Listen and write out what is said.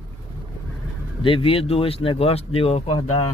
Devido a esse negócio de eu acordar.